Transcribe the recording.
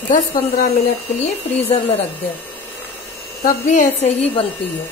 10-15 minute के लिए freezer में रख दें, तब भी ऐसे ही बनती है।